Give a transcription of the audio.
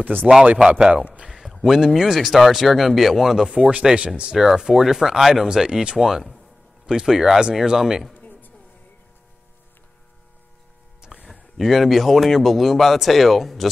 With this lollipop paddle. When the music starts, you're going to be at one of the four stations. There are four different items at each one. Please put your eyes and ears on me. You're going to be holding your balloon by the tail, just